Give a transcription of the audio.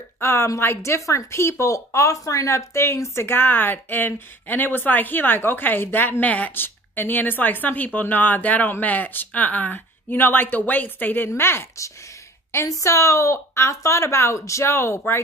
Like different people offering up things to God. And it was like, he like, okay, that match. And then it's like some people, nah, that don't match. You know, like the weights, they didn't match. And so I thought about Job, right?